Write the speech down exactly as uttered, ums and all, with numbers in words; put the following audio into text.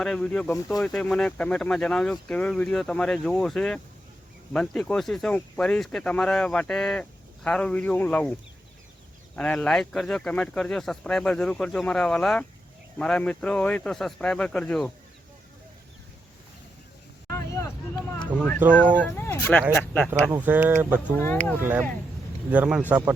તમારે વિડીયો ગમતો હોય તો મને કમેન્ટમાં જણાવજો કેવો વિડીયો તમારે જોવો છે. બનતી કોશિશ હું કરીશ કે તમારા માટે સારો વિડીયો હું લાવું. અને લાઈક કરજો, કમેન્ટ કરજો, સબસ્ક્રાઈબર જરૂર કરજો. મારા વાલા મારા મિત્રો હોય તો સબસ્ક્રાઈબર કરજો. તો મિત્રો, કૂતરાનું છે બચ્ચું, lab German shepherd.